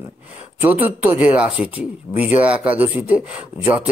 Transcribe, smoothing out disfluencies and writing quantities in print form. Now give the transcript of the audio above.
চতুর্থ যে রাশিটি বিজয়া একাদশীতে।